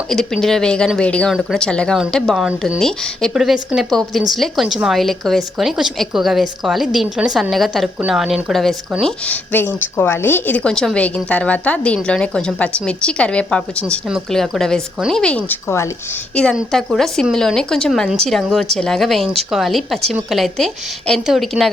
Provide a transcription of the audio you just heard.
ఇది పిండిలో వేయగానే వేడిగా ఉండకుండా చల్లగా ఉంటే బాగుంటుంది. ఎప్పుడు వేసుకునే పోపు దినుసులే కొంచెం ఆయిల్ ఎక్కువ వేసుకొని కొంచెం ఎక్కువగా వేసుకోవాలి. దీంట్లోనే సన్నగా తరుక్కున్న ఆనియన్ కూడా వేసుకొని వేయించుకోవాలి. ఇది కొంచెం వేగిన తర్వాత దీంట్లోనే కొంచెం పచ్చిమిర్చి, కరివేపాకు చిన్న చిన్న ముక్కలుగా కూడా వేసుకొని వేయించుకోవాలి. ఇదంతా కూడా సిమ్లోనే కొంచెం మంచి రంగు వచ్చేలాగా వేయించుకోవాలి. పచ్చి ముక్కలు అయితే ఎంత ఉడికినా.